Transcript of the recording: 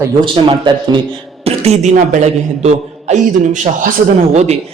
ಯೋಚನೆ ಮಾಡ್ತಾ ಇರ್ತೀನಿ. ಪ್ರತಿದಿನ ಬೆಳಗ್ಗೆ ಎದ್ದು 5 ನಿಮಿಷ ಹೊಸದನ್ನು ಓದಿ.